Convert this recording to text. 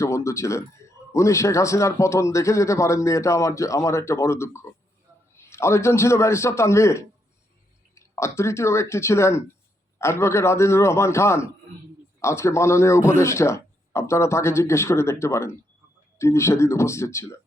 বন্ধু ছিলেন। উনি শেখ হাসিনার পতন দেখে যেতে পারেননি, এটা আমার একটা বড় দুঃখ। আরেকজন ছিল ব্যারিস্টার তানভীর, আর তৃতীয় ব্যক্তি ছিলেন অ্যাডভোকেট আদিলুর রহমান খান, আজকে মাননীয় উপদেষ্টা, আপনারা তাকে জিজ্ঞেস করে দেখতে পারেন, তিনি সেদিন উপস্থিত ছিলেন।